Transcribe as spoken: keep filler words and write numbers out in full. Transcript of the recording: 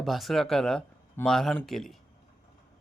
भास्करकाकाला मारहाण केली.